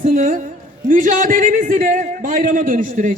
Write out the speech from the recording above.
Mücadelemiz ile bayrama dönüştüreceğiz.